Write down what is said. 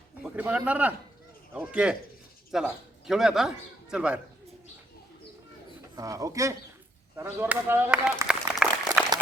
बकरी पकडणार ना? ओके, चला खेळूयात. हा, चल बाहेर. हा, ओके, जरा जोरदार टाळ्या का.